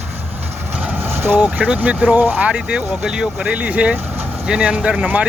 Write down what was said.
તો ખેડૂત મિત્રો, આ રીતે ઓગલીઓ કરેલી છે, જેની અંદર નમારી.